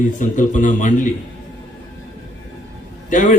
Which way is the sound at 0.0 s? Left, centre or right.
Left.